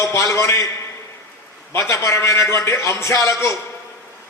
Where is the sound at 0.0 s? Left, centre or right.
Left.